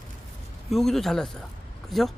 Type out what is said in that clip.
여기도 잘랐어요. 그죠?